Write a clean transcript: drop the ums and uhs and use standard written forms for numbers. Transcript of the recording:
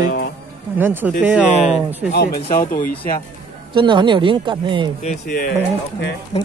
感恩慈悲哦，谢谢。那我们消毒一下，真的很有灵感呢。谢谢，OK。